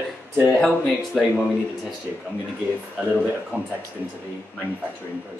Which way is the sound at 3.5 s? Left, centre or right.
Centre.